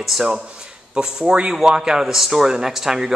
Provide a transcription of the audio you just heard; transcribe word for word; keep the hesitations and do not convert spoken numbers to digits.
So before you walk out of the store the next time you're